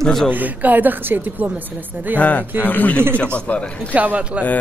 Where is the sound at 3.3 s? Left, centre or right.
Left.